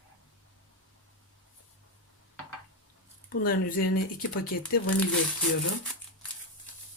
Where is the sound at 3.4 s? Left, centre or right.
Left.